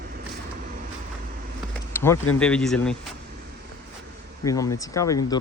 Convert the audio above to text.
Гольф 1.9 дизельний. Він вам не цікавий, він.